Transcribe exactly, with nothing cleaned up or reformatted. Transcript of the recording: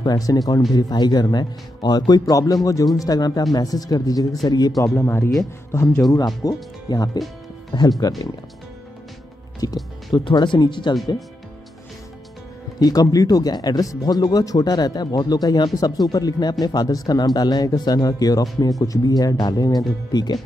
AdSense account verify करना है। और कोई प्रॉब्लम हो जरूर इंस्टाग्राम पे आप मैसेज कर दीजिएगा कि सर ये प्रॉब्लम आ रही है, तो हम ज़रूर आपको यहाँ पे हेल्प कर देंगे आपको, ठीक है। तो थोड़ा सा नीचे चलते हैं, ये कंप्लीट हो गया। एड्रेस बहुत लोगों का छोटा रहता है, बहुत लोगों का यहाँ पे सबसे ऊपर लिखना है, अपने फादर्स का नाम डालना है, अगर सन है, केयर ऑफ में है, कुछ भी है डाले हुए हैं तो ठीक है।